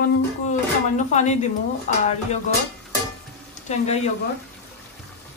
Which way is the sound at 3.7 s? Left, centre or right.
Left.